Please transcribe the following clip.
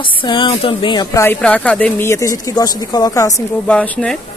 Também, ó, pra ir pra academia. Tem gente que gosta de colocar assim por baixo, né?